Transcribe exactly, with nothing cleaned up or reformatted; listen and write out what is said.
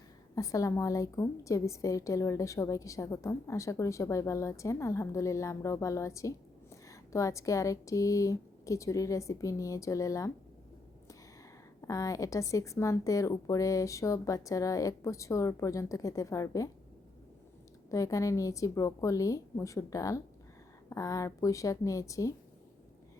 আসসালামু আলাইকুম, জেবিস ফেয়ারিটেল ওয়ার্ল্ডে সবাইকে স্বাগতম। আশা করি সবাই ভালো আছেন। আলহামদুলিল্লাহ, আমরাও ভালো আছি। তো আজকে আরেকটি খিচুড়ির রেসিপি নিয়ে চলে এলাম। এটা সিক্স মান্থের উপরে সব বাচ্চারা এক বছর পর্যন্ত খেতে পারবে। তো এখানে নিয়েছি ব্রোকলি, মুসুর ডাল আর পুঁইশাক নিয়েছি।